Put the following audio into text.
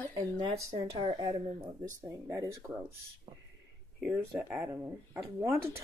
And that's the entire abdomen of this thing. That is gross. Here's the abdomen. I want to